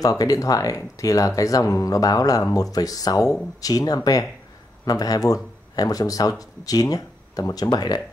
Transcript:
Vào cái điện thoại ấy, thì là cái dòng nó báo là 1,69 ampere, 5,2V, đấy, 1.69 nhé, tầm 1.7 đấy.